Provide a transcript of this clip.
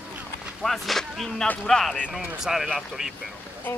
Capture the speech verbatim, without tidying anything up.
Quasi innaturale non usare l'arto libero.